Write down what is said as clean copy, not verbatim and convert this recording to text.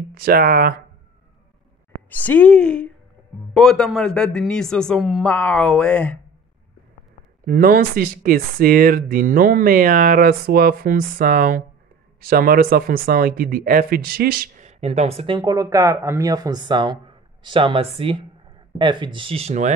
Tchau. Xiii, bota maldade nisso, eu sou mau, é. Não se esquecer de nomear a sua função. Chamar essa função aqui de f de x. Então, você tem que colocar a minha função, chama-se f de x, não é?